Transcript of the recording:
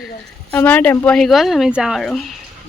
আমাৰ টেম্পু আহি গ'ল, আমি যাওঁ আৰু।